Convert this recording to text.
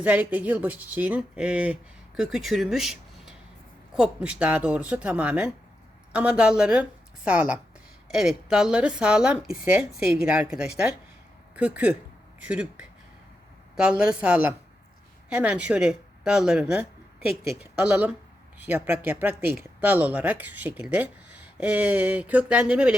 Özellikle yılbaşı çiçeğinin kökü çürümüş, kopmuş daha doğrusu tamamen. Ama dalları sağlam. Evet, dalları sağlam ise sevgili arkadaşlar, kökü çürüp dalları sağlam. Hemen şöyle dallarını tek tek alalım. Yaprak yaprak değil, dal olarak şu şekilde. Köklendirme bile.